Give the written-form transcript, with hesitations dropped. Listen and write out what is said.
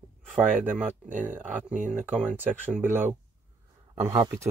Fire them at me in the comment section below. I'm happy to